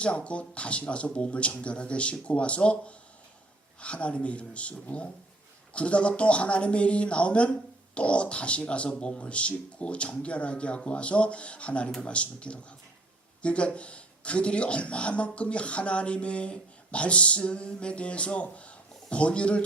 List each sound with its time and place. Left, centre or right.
0.0 s speech: left